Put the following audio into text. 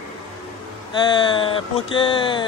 Porque.